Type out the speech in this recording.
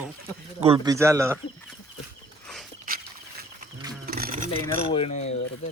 കുളിപ്പിച്ചല്ല. Liner പോയിണ് വെറുതെ.